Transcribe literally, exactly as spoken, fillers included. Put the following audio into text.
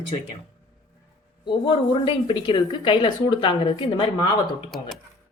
பிடிச்சி வைக்கணும். ஒவ்வொரு உருண்டையும் பிடிக்கிறதுக்கு கையில் சூடு தாங்கிறதுக்கு இந்த மாதிரி மாவை தொட்டுக்கோங்க.